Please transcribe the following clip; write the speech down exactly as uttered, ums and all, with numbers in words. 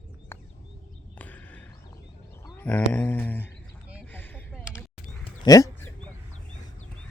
에. 예?